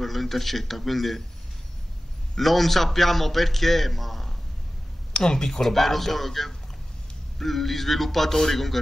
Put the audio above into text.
Lo intercetta, quindi non sappiamo perché, ma Un piccolo bug. spero Solo che gli sviluppatori comunque.